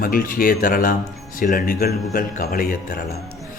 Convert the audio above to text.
மகிழ்ச்சியை தரலாம், சில நிகழ்வுகள் கவலையை தரலாம்.